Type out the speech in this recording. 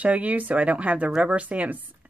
Show you so I don't have the rubber stamps.